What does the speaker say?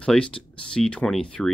Placed C23.